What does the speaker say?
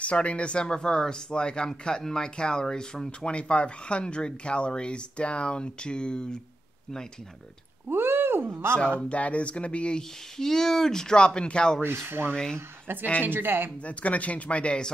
Starting December 1st, like I'm cutting my calories from 2,500 calories down to 1,900. Woo, mama. So that is going to be a huge drop in calories for me. That's going to change your day. It's going to change my day. So